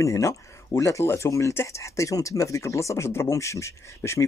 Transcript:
من هنا ولا طلعتهم من التحت، حطيتهم تما في ديك البلاصة باش تضربهم الشمس باش ما.